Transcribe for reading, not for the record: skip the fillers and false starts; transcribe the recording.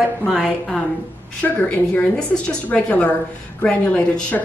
Put my sugar in here, and this is just regular granulated sugar.